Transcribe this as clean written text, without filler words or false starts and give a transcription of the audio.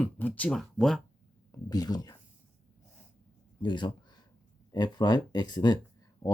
묻지 마. 뭐야? 미분이야. 여기서 f'(x는.